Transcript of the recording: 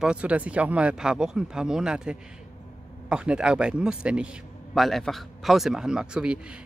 So dass ich auch mal ein paar Wochen, ein paar Monate auch nicht arbeiten muss, wenn ich mal einfach Pause machen mag. So wie